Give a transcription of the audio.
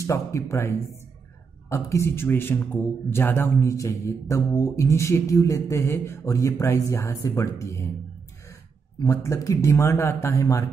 Stock की price अब की सिचुएशन को ज़्यादा होनी चाहिए, तब वो इनिशिएटिव लेते हैं और ये प्राइस यहाँ से बढ़ती है, मतलब कि डिमांड आता है मार्केट।